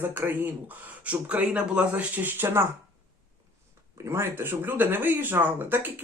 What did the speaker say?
За країну, щоб країна була захищена. Понимаєте, щоб люди не виїжджали, так як.